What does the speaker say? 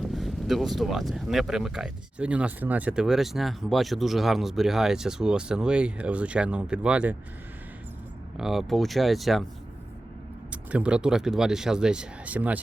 Дегустувати. Не перемикайтесь. Сьогодні у нас 13 вересня. Бачу, дуже гарно зберігається слива Стенвей в звичайному підвалі. Получається, температура в підвалі зараз десь 17.